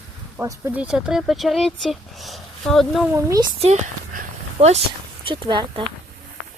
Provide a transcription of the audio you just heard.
Ось, подивіться, три печериці на одному місці. Ось четверта.